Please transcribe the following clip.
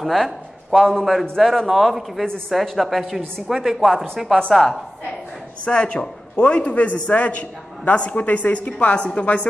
Né? Qual o número de 0 a 9 que vezes 7 dá pertinho de 54 sem passar? 7. 7, ó. 8 vezes 7 dá 56 que passa. Então vai ser